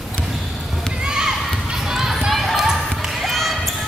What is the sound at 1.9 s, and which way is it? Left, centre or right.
Basketball bounce, centre.